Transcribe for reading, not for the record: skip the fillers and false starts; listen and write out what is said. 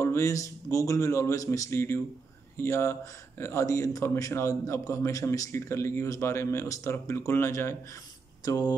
Google will always mislead you, या आधी information आपको हमेशा मिसलीड कर लेगी, उस बारे में उस तरफ बिल्कुल ना जाए। तो।